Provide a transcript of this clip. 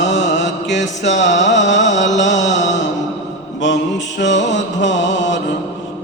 তোমাকে সালাম বংশধর।